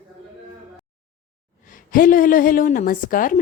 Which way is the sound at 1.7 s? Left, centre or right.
Left.